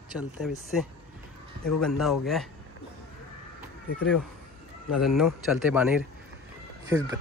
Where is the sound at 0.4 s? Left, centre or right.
Centre.